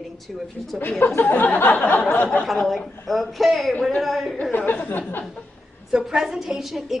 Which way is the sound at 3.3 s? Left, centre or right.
Centre.